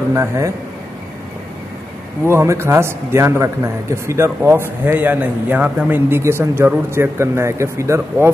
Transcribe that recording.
करना है, वो हमें खास ध्यान रखना है कि फीडर ऑफ है या नहीं। यहाँ पे हमें इंडिकेशन ज़रूर चेक करना है कि फीडर ऑफ।